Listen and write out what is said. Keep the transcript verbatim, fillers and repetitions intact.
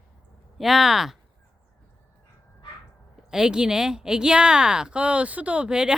야, 애기네. 애기야, 그 수도 배량.